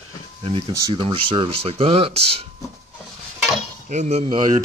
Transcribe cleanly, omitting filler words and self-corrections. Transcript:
And you can see them just there just like that. And then now you're